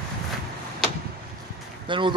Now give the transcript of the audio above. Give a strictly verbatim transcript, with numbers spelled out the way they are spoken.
Then we'll go.